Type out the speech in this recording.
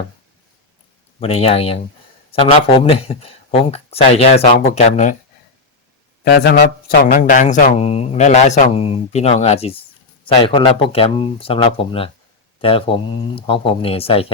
บ่ได้ยากหยังสำหรับผมเนี่ย ผมใส่แค่2โปรแกรมนะ แต่สำหรับช่องดังๆช่องหลายๆช่องพี่น้องอาจจะใส่คนละโปรแกรมสำหรับผมนะแต่ของผมเนี่ยใส่แค่